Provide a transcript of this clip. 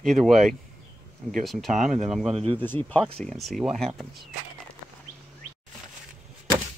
Either way, I'll give it some time, and then I'm going to do this epoxy and see what happens.